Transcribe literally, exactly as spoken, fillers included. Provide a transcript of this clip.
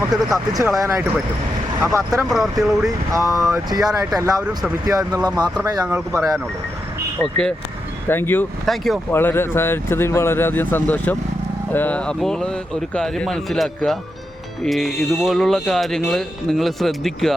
നമുക്കിത് കത്തിച്ച് കളയാനായിട്ട് പറ്റും. അപ്പോൾ അത്തരം പ്രവർത്തികൾ കൂടി ആ, ചെയ്യാനായിട്ട് എല്ലാവരും ശ്രമിക്കുക എന്നുള്ളത് മാത്രമേ ഞങ്ങൾക്ക് പറയാനുള്ളൂ. Okay, thank you. Thank you. വളരെ സഹകരിച്ചതിൽ വളരെയധികം സന്തോഷം. അപ്പോൾ ഒരു കാര്യം മനസ്സിലാക്കുക, ഈ ഇതുപോലുള്ള കാര്യങ്ങൾ നിങ്ങൾ ശ്രദ്ധിക്കുക.